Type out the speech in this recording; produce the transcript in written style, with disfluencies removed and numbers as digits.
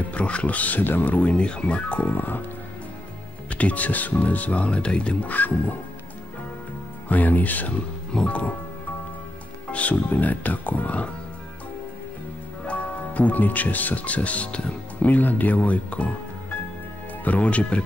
Prošlo 7 rujnih makova. Ptice su me zvale da idem u šumu, a ja nisam mogo. Sudbina je takova. Putniče sa ceste, mila djevojko, prođi preko.